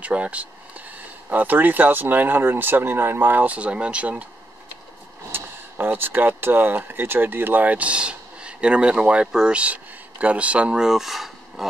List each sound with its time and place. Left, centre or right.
0.0 s speech: centre
5.3 s speech: right; by 11.6 s centre